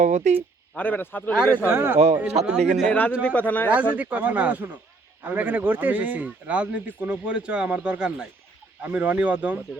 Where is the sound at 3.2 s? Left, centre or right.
Centre.